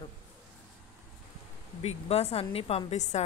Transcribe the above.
Big boss అన్నీ పంపిస్తాడు.